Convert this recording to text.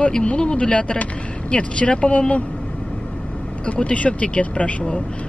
Иммуномодуляторы. Нет, вчера, по-моему, в какой-то еще аптеке я спрашивала.